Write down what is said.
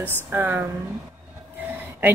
I